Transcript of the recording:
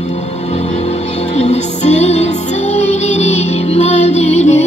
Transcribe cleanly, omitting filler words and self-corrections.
Nasıl söylerim öldüğünü?